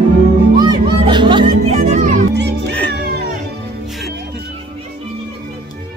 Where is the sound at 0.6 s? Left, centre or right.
Centre.